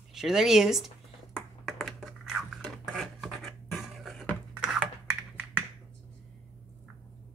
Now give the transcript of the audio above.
Make sure they're used.